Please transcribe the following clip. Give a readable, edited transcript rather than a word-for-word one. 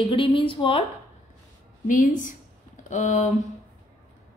Degadi means what? Means